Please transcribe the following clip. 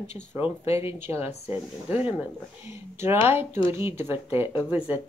From pharyngeal ascending. Do you remember? Try to read with the